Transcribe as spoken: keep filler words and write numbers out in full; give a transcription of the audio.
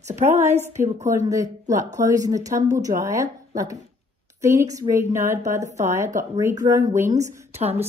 Surprise! People calling the, like, closing the tumble dryer, like a phoenix reignited by the fire, got regrown wings, time to